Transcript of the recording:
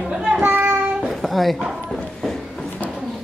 Bye. Bye.